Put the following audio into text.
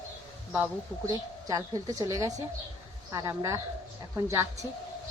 বাবু পুকুরে জাল ফেলতে চলে গেছে, আর আমরা এখন যাচ্ছি।